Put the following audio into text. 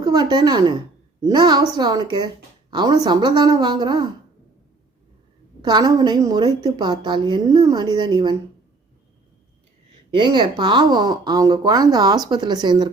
மாட்டேன் நான். என்ன அவசரம் அவனுக்கு? அவனும் சம்பளம் தானே வாங்குறான். கணவனை முறைத்து பார்த்தால், என்ன மனிதன் இவன்? ஏங்க பாவம், அவங்க குழந்தை ஆஸ்பத்திரியில் சேர்ந்துருக்கான்.